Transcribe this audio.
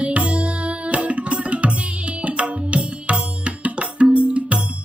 Gurudev.